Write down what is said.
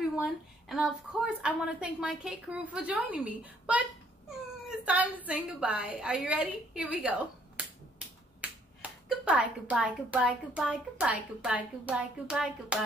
Everyone, and of course I want to thank my cake crew for joining me, but it's time to sing goodbye. Are you ready? Here we go. Goodbye, goodbye, goodbye, goodbye, goodbye, goodbye, goodbye, goodbye, goodbye.